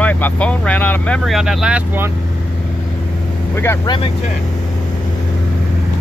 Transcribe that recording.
All right, my phone ran out of memory on that last one. We got Remington.